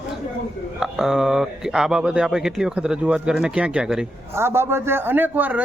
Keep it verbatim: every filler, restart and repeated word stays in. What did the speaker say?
અ, આ બાબતે આપણે કેટલી વખત રજૂઆત કરીને ક્યાં ક્યાં કરી? આ બાબતે અનેકવાર.